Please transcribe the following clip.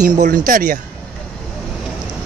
Involuntaria.